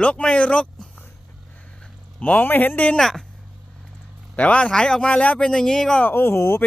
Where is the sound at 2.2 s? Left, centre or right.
Left.